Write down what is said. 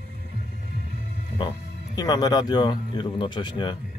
O, i mamy radio i równocześnie